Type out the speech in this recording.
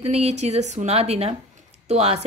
इतनी ये चीज़ें सुना दी ना तो आसिया।